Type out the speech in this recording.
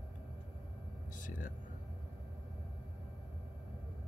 See that?